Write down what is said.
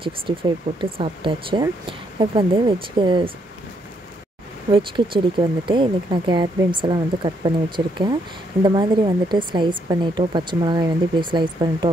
65 போட்டு சாப்பிட்டாச்சு. இப்போ வந்து வெஜ் கிச்சடிக்கு வந்துட்டு இன்றைக்கி நான் கேரட் பீன்ஸ் எல்லாம் வந்து கட் பண்ணி வச்சுருக்கேன். இந்த மாதிரி வந்துட்டு ஸ்லைஸ் பண்ணிட்டோம், பச்சை மிளகாய் வந்து இப்படி ஸ்லைஸ் பண்ணிட்டோம்.